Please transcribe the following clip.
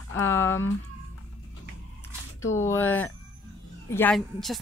То я, честно